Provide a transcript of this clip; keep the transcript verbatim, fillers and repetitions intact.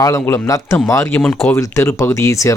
ஆலங்குளம் நத்தம் மாரியம்மன் கோவில் தெரு பகுதியைச் சேர்ந்த.